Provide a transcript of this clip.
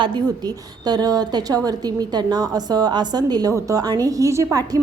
गादी होती, तर त्याच्यावरती मी त्यांना असं आसन दिलं होतं. आणि ही जी पाठी.